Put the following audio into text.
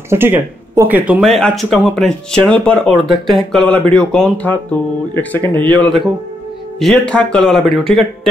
तो ठीक है, ओके। तो मैं आ चुका हूं अपने चैनल पर और देखते हैं कल वाला वीडियो कौन था। तो एक सेकेंड, ये वाला देखो, ये था कल वाला वीडियो, ठीक है।